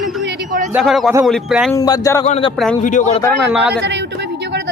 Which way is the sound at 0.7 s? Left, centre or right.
Centre.